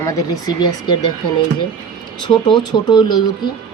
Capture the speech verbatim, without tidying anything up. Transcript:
আমাদের রেসিপি আজকে দেখেন, এই যে ছোট ছোট লইব কি।